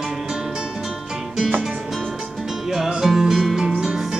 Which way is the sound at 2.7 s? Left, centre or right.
Centre.